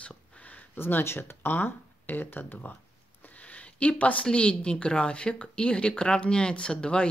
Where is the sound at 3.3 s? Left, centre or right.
Left.